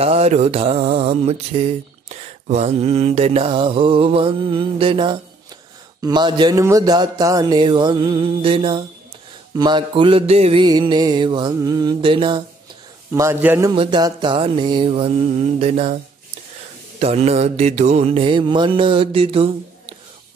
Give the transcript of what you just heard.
તારો ધામ છે. વંદના હો વંદના, મા જન્મદાતાને વંદના, મા કુલદેવીને વંદના, મા જન્મદાતાને વંદના. તન દીધું ને મન દીધું.